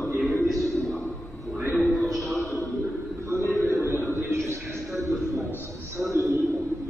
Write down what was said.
Et Aulnay-sous-Bois. Pour l'aéroport Charles de Gaulle, prenez le RER D jusqu'à Stade de France, Saint-Denis.